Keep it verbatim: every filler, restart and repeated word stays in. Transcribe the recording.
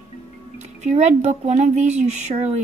If you read book one of these, you surely